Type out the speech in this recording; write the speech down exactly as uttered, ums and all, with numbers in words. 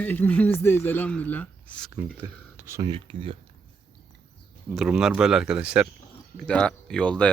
Ekmeğimizdeyiz elhamdülillah. Sıkıntı. Tosuncuk gidiyor. Durumlar böyle arkadaşlar. Bir daha yolda.